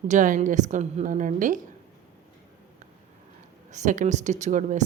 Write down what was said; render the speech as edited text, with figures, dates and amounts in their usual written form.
Join చేసుకుంటున్నానండి. Second stitch కూడా.